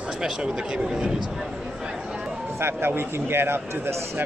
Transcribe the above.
Especially with the capabilities. The fact that we can get up to the